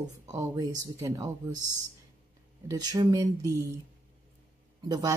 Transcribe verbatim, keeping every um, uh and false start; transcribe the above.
Always, we can always determine the, the value.